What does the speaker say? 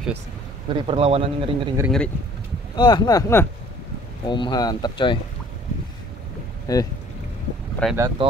Guys, ngeri perlawanannya, ngeri, ngeri, ngeri, ngeri. Ah, nah, nah. Oh, mantap coy. Predator.